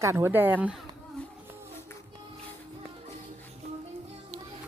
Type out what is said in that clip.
กาดหัวแดง